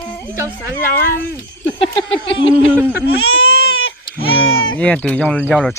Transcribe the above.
Cho sợ lâu. Ye từ dòng giao là.